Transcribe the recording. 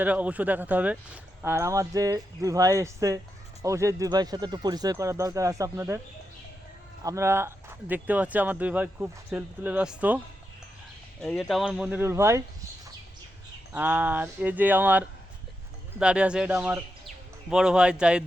অবশ্যই দেখাতে হবে। আর আমার যে দুই ভাই এসছে, অবশ্যই দুই ভাইয়ের সাথে একটু পরিচয় করার দরকার আছে আপনাদের। আমরা দেখতে পাচ্ছি আমার দুই ভাই খুব সেলফি তুলে ব্যস্ত। এই এটা আমার মনিরুল ভাই, আর এই যে আমার দাঁড়িয়ে আছে এটা আমার বড় ভাই জাহিদ।